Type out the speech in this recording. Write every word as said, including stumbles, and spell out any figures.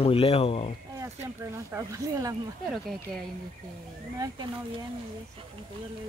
Muy lejos. Ella siempre no está con las manos. Pero que se queda ahí donde usted. No es que no viene, y eso, como yo le